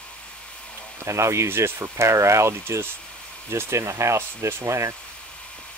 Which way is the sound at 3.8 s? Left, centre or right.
Right.